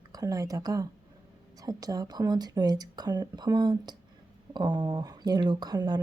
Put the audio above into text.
컬러에다가 살짝 permanent red color, permanent yellow 컬러를.